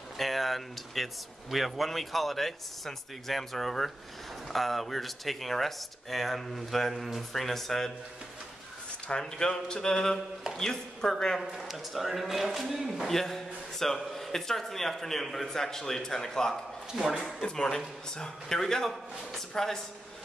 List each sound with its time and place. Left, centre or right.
0.2 s speech: centre
9.2 s a man's voice: centre
11.5 s speech: centre
13.0 s a man's voice: centre
16.9 s speech: centre
17.4 s a man's voice: centre